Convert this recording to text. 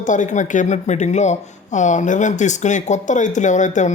తారీఖున కేబినెట్ మీటింగ్లో నిర్ణయం తీసుకుని కొత్త రైతులు ఎవరైతే